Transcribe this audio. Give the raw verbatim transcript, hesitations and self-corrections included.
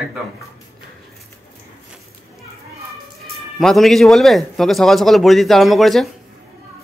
একদম। মা, তুমি কিছু বলবে? তোমাকে সকাল সকাল বড়ি দিতে আরম্ভ করেছে।